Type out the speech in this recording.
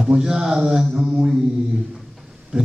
Apoyadas, no muy.